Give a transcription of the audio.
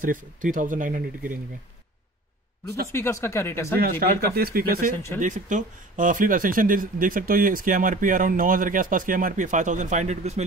सिर्फ 3900 की रेंज में। ब्लूटूथ स्पीकर्स का क्या रेट है सर? स्टार्ट करते हैं स्पीकर से, देख सकते हो फ्लिप एसेंशन देख सकते हो, ये इसकी MRP around 9000 के आसपास की MRP 5500 rupees में।